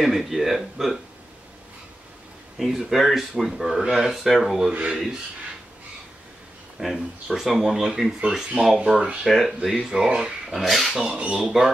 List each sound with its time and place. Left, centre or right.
0.0 s speech: centre
2.6 s speech: centre
6.8 s speech: centre
8.7 s speech: centre
9.2 s speech: centre
9.8 s speech: centre
10.5 s speech: centre
11.1 s speech: right
11.4 s speech: centre